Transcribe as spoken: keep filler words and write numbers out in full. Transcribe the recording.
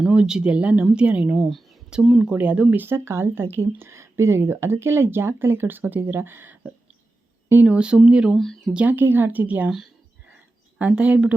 ಮನೋಜ್, ಇದೆಲ್ಲ ನಂಬ್ತೀಯ ನೀನು? ಸುಮ್ಮನೆ ಕೊಡಿ, ಅದು ಮಿಸ್ಸಾಗಿ ಕಾಲು ತಾಕಿ ಬಿದ್ದೋಗಿದ್ದು, ಅದಕ್ಕೆಲ್ಲ ಯಾಕೆ ತಲೆ ಕೆಡಿಸ್ಕೊತಿದ್ದೀರಾ? ನೀನು ಸುಮ್ಮನಿರು, ಯಾಕೆ ಹೀಗೆ ಆಡ್ತಿದ್ಯಾ ಅಂತ ಹೇಳ್ಬಿಟ್ಟು.